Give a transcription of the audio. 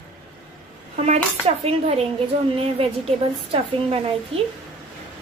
हमारी स्टफिंग भरेंगे जो हमने वेजिटेबल स्टफिंग बनाई थी।